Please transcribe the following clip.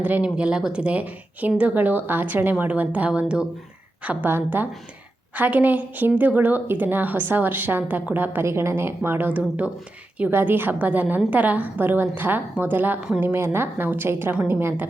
ಅಂದರೆ ನಿಮಗೆಲ್ಲ ಗೊತ್ತಿದೆ, ಹಿಂದೂಗಳು ಆಚರಣೆ ಮಾಡುವಂತಹ ಒಂದು ಹಬ್ಬ ಅಂತ. ಹಾಗೆಯೇ ಹಿಂದೂಗಳು ಇದನ್ನು ಹೊಸ ವರ್ಷ ಅಂತ ಕೂಡ ಪರಿಗಣನೆ ಮಾಡೋದುಂಟು. ಯುಗಾದಿ ಹಬ್ಬದ ನಂತರ ಬರುವಂತಹ ಮೊದಲ ಹುಣ್ಣಿಮೆಯನ್ನು ನಾವು ಚೈತ್ರ ಹುಣ್ಣಿಮೆ ಅಂತ.